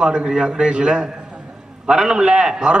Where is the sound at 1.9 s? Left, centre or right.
Right.